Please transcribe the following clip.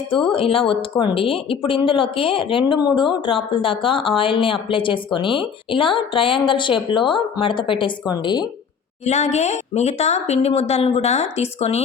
ఇలా ఒత్తుకోండి. ఇప్పుడు ఇందులోకి 2-3 డ్రాపుల దాకా ఆయిల్ని అప్లై చేసుకొని ఇలా ట్రయాంగిల్ షేప్లో మడత పెట్టేసుకోండి. ఇలాగే మిగతా పిండి ముద్దలను కూడా తీసుకొని.